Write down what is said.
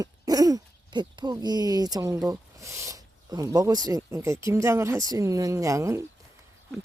100포기 정도 먹을 수, 그러니까 김장을 할 수 있는 양은 한